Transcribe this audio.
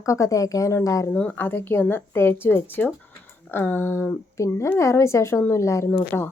ഒക്കെ തേക്കാനുണ്ടായിരുന്നു, അതൊക്കെ ഒന്ന് തേച്ച് വെച്ചു. പിന്നെ വേറെ വിശേഷമൊന്നുമില്ലായിരുന്നു കേട്ടോ.